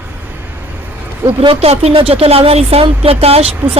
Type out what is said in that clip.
ઉપરોક્ત અફીણનો જથ્થો લાવનાર ઇસમ પ્રકાશ.